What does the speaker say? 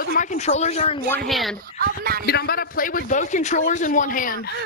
Of my controllers are in one hand. Dude, I'm about to play with both controllers in one hand.